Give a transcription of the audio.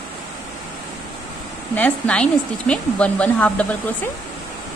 Next 9 stitch में 1 1 half double crochet.